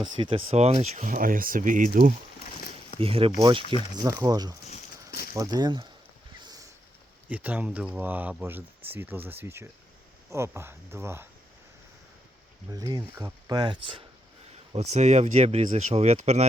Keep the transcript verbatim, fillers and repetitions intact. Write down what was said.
Світе сонечко, а я собі йду і грибочки знаходжу. Один. І там два. Боже, світло засвічує. Опа, два. Блін, капець. Оце я в дебрі зайшов. Я тепер навіть.